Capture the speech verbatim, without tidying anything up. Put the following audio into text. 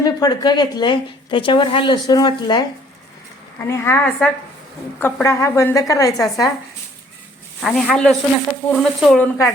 मी फडकं घेतलंय, त्याच्यावर हा लसूण ओतलाय आणि हा असा कपडा हा बंद करायचा असा आणि हा लसूण असा पूर्ण चोळून काढ.